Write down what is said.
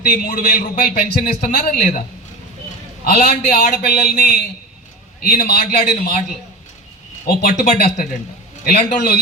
3,000 రూపాయలు పెన్షన్ ఇస్తున్నారా లేదా? అలాంటి ఆడపిల్లల్ని ఈయన మాట్లాడిన మాటలు ఓ పట్టుబట్టేస్తాడంట. ఇలాంటి వాళ్ళు.